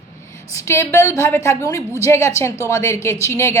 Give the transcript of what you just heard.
স্টেবলভাবে থাকবে। উনি বুঝে গেছেন তোমাদেরকে, চিনে।